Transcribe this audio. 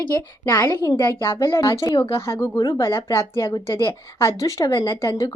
ನಾಳೆಯಿಂದ ಯಾವೆಲ್ಲ ರಾಜಯೋಗ ಹಾಗೂ ಗುರುಬಲ ಪ್ರಾಪ್ತಿಯಾಗುತ್ತದೆ, ಅದೃಷ್ಟವನ್ನು ತಂದು.